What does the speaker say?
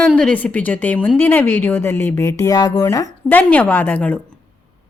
ಇನ್ನೊಂದು ರೆಸಿಪಿ ಜೊತೆ ಮುಂದಿನ ವಿಡಿಯೋದಲ್ಲಿ ಭೇಟಿಯಾಗೋಣ. ಧನ್ಯವಾದಗಳು.